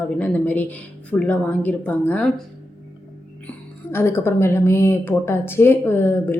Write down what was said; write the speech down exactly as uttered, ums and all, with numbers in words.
அப்படின்னா இந்த மாதிரி ஃபுல்லாக வாங்கியிருப்பாங்க. அதுக்கப்புறம் எல்லாமே போட்டாச்சு. பில்.